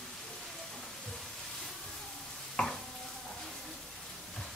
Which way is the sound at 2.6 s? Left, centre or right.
Centre.